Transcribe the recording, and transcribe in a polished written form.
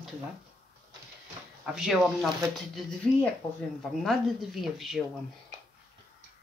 Tyle. A wzięłam nawet dwie, powiem wam, nawet dwie wzięłam.